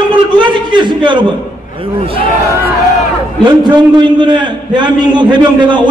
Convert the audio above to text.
정부를 누가 지키겠습니까, 여러분? 연평도 인근에 대한민국 해병대가